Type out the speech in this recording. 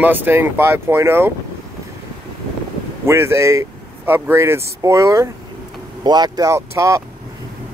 Mustang 5.0 with a upgraded spoiler, blacked out top.